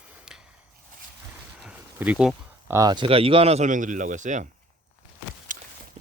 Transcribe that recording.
그리고 제가 이거 하나 설명드리려고 했어요.